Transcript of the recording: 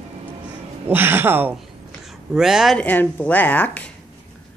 Wow. Red and black.